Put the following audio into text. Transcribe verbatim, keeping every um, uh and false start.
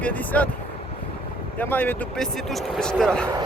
п'ятдесят. Я маю в виду без сідушки, без штира.